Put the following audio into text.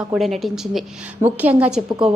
కూడా నటించింది. ముఖ్యంగా చెప్పుకోవాలి.